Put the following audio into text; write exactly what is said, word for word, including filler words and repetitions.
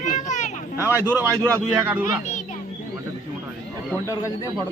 হ্যাঁ ভাই, দূরা ভাই, দূরা, দুই এক আর দূরা। ফোনটা ওর কাছে দিয়ে।